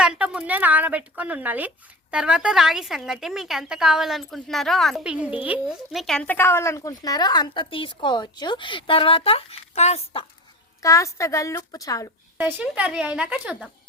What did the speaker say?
గంట ముందే నానబెట్టుకొని ఉండాలి. తర్వాత రాగి సంగటి మీకు ఎంత కావాలనుకుంటున్నారో పిండి మీకు ఎంత కావాలనుకుంటున్నారో అంత తీసుకోవచ్చు. తర్వాత కాస్త కాస్త గల్లుప్పు చాలు. స్పెషల్ కర్రీ అయినాక చూద్దాం.